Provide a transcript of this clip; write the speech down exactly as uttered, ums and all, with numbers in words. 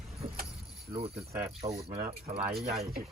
ลูดจนแสบตูดมาแล้ว สไลด์ใหญ่ชิบ